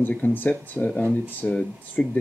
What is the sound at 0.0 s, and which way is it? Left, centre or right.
Speech, left.